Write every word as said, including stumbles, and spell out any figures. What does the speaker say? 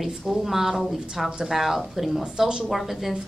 School model. We've talked about putting more social workers in.